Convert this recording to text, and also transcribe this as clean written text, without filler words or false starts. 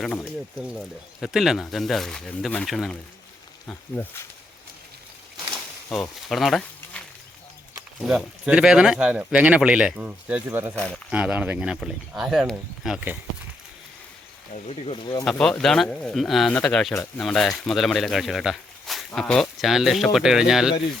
ഒരെണ്ണം മതി. എത്തില്ലെന്നാ? അതെന്താ അത്? എന്ത് മനുഷ്യനാണ് നിങ്ങൾ? ആ, ഓ, അവിടെ ഇതിന്റെ പേരാണ് വെങ്ങനപ്പള്ളി അല്ലേ? ചേച്ചി പറഞ്ഞ സാധനം. ആ, അതാണ് വെങ്ങനപ്പള്ളി. ആരാണ്? ഓക്കെ. വീട്ടിൽ കൊണ്ടുപോകാൻ. അപ്പോൾ ഇതാണ് ഇന്നത്തെ കാഴ്ചകൾ, നമ്മുടെ മുതലമടയിലെ കാഴ്ചകൾ കേട്ടോ. അപ്പോൾ ചാനൽ ഇഷ്ടപ്പെട്ട് കഴിഞ്ഞാൽ.